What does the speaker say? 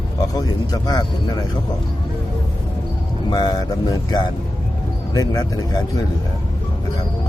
พอเขาเห็นสภาพเห็นอะไรเขาก็ มาดำเนินการ เร่งรัดในการช่วยเหลือนะครับ.